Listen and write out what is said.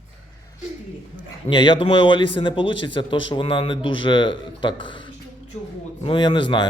Ні, я думаю, у Аліси не вийде, то що вона не дуже так. Чого? Ну, я не знаю.